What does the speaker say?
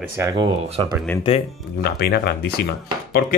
Parece algo sorprendente y una pena grandísima. ¿Por qué?